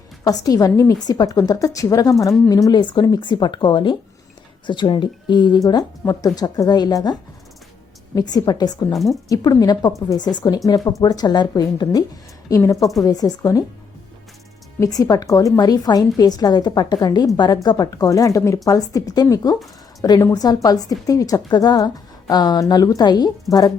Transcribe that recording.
First ఇవన్నీ mixie పట్టుకున్న తర్వాత చివరగా మనం మినుములు వేసుకొని మిక్సీ పట్టుకోవాలి. సో చూడండి, ఇది కూడా మొత్తం చక్కగా ఇలాగా మిక్సీ పట్టేసుకున్నాము. ఇప్పుడు మినప్పప్పు వేసేసుకొని, మినప్పప్పు కూడా చల్లారిపోయి ఉంటుంది. ఈ మినప్పప్పు వేసేసుకొని మిక్సీ పట్టుకోవాలి. మరీ ఫైన్ పేస్ట్ లాగా అయితే పట్టకండి, బరగ్గా పట్టుకోవాలి. అంటే మీరు పల్స్ తిప్పితే మీకు 2-3 సార్లు పల్స్ తిప్పితే ఇవి చక్కగా నలుగుతాయి. బరగ్గా.